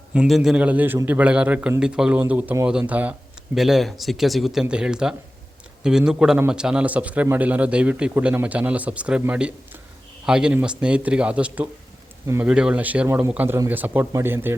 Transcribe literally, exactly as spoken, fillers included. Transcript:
ಮುಂದಿನ ದಿನಗಳಲ್ಲಿ ಶುಂಠಿ ಬೆಳೆಗಾರರಿಗೆ ಖಂಡಿತವಾಗ್ಲೂ ಒಂದು ಉತ್ತಮವಾದಂತಹ ಬೆಲೆ ಸಿಕ್ಕೇ ಸಿಗುತ್ತೆ ಅಂತ ಹೇಳ್ತಾ, ನೀವು ಇನ್ನೂ ಕೂಡ ನಮ್ಮ ಚಾನಲ್ ಸಬ್ಸ್ಕ್ರೈಬ್ ಮಾಡಿಲ್ಲ ಅಂದರೆ ದಯವಿಟ್ಟು ಈ ಕೂಡಲೇ ನಮ್ಮ ಚಾನಲ್ ಸಬ್ಸ್ಕ್ರೈಬ್ ಮಾಡಿ, ಹಾಗೆ ನಿಮ್ಮ ಸ್ನೇಹಿತರಿಗೆ ಆದಷ್ಟು ನಿಮ್ಮ ವೀಡಿಯೋಗಳನ್ನ ಶೇರ್ ಮಾಡೋ ಮುಖಾಂತರ ನಮಗೆ ಸಪೋರ್ಟ್ ಮಾಡಿ ಅಂತ ಹೇಳಿ.